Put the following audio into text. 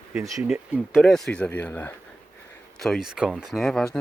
Więc się nie interesuj za wiele. Co i skąd, nie? Ważne,